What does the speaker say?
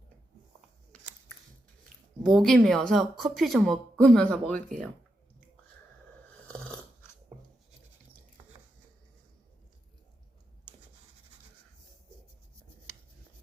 목이 메어서 커피 좀 먹으면서 먹을게요.